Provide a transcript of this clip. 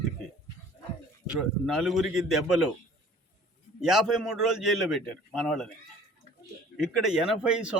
నలుగురికి దెబ్బలు, 53 రోజులు జైల్లో పెట్టారు మనవాళ్ళని. ఇక్కడ 80.